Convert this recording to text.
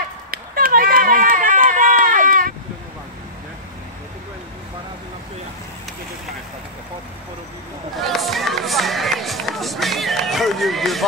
Dawaj, dawaj, Aga, dawaj! Trenowanie, nie? No to byłem dwa razy na przejazd. Państwa, tylko fotki porobili.